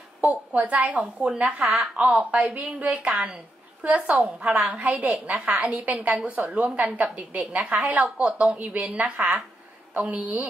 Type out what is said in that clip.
ปลุกหัวใจของคุณนะคะ ออกไปวิ่งด้วยกัน เพื่อส่งพลังให้เด็กนะคะ อันนี้เป็นการกุศลร่วมกันกับเด็กๆนะคะ ให้เรากดตรงอีเวนต์นะคะ ตรงนี้